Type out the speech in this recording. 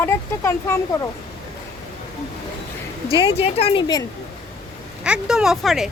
অর্ডারটা কনফার্ম করো, যে যেটা নেবেন একদম অফারে।